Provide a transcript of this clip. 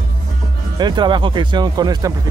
El trabajo que hicieron con este amplificador.